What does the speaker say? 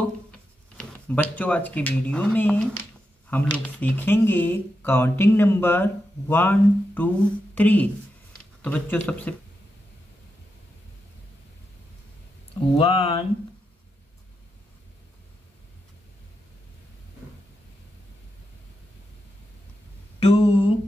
बच्चों आज के वीडियो में हम लोग सीखेंगे काउंटिंग नंबर 1 2 3। तो बच्चों सबसे 1 2।